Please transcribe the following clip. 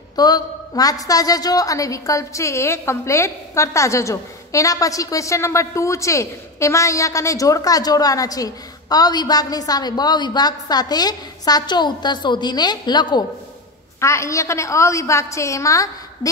તો વાંચતા જજો અને વિકલ્પ છે એ કમ્પ્લીટ કરતા જજો. એના પછી ક્વેશ્ચન નંબર 2 છે, એમાં અહીંયા કને જોડકા જોડવાના છે. અ વિભાગની સામે બ વિભાગ સાથે સાચો ઉત્તર શોધીને લખો. આ અહીંયા કને અ વિભાગ છે, એમાં.